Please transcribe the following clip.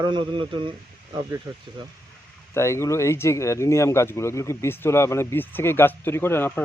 আরও নতুন নতুন আপডেট হচ্ছে সব। তা এগুলো, এই যে অ্যাডেনিয়াম গাছগুলো, এগুলো কি বীজ তোলা, মানে বীজ থেকে গাছ তৈরি করেন আপনারা?